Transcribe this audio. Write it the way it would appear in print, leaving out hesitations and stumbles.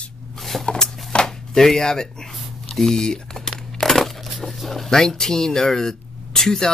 There you have it. The 19 or the 2000.